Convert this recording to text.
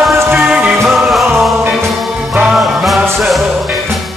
This dream alone by myself.